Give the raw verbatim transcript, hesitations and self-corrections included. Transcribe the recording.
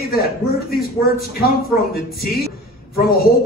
That? Where do these words come from? The T from a whole